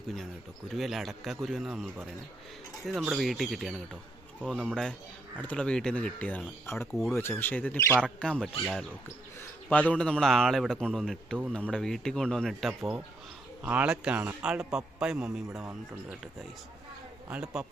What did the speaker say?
കുഞ്ഞാണ് കേട്ടോ. കുരുവല്ല, അടക്ക കുരുവെന്ന് നമ്മൾ പറയുന്നത്. ഇത് നമ്മുടെ വീട്ടിൽ കിട്ടിയാണ് കേട്ടോ. അപ്പോൾ നമ്മുടെ അടുത്തുള്ള വീട്ടിൽ നിന്ന് കിട്ടിയതാണ്. അവിടെ കൂട് വെച്ചത്. പക്ഷേ ഇതിന് പറക്കാൻ പറ്റില്ല ആൾക്ക്. അപ്പോൾ അതുകൊണ്ട് നമ്മൾ ആളെ ഇവിടെ കൊണ്ടുവന്നിട്ടു. നമ്മുടെ വീട്ടിൽ കൊണ്ടുവന്നിട്ടപ്പോൾ ആളെ കാണാം. ആളുടെ പപ്പായും മമ്മിയും ഇവിടെ വന്നിട്ടുണ്ട് കേട്ടോ ഗൈസ്. ആളുടെ.